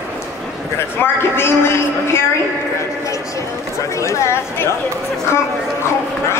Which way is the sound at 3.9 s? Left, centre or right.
Left.